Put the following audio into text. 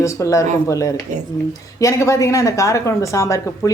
யூஸ்ஃபுல்லாக இருக்கும் போல இருக்கு. எனக்கு பார்த்தீங்கன்னா இந்த காரக்குழம்பு சாம்பாருக்கு புளி.